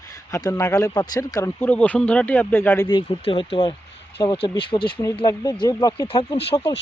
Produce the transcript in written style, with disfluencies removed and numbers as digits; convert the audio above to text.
হাতের নাগালে পাচ্ছেন, কারণ পুরো বসুন্ধরাটি আপনি গাড়ি দিয়ে ঘুরতে হয়তো সর্বোচ্চ 20-25 মিনিট লাগবে। যে ব্লকে থাকুন সকল।